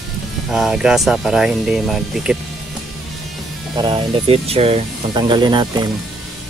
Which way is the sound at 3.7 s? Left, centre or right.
Centre.